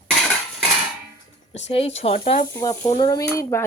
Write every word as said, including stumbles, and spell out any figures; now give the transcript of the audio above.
সেই ছটা বা পনেরো মিনিট।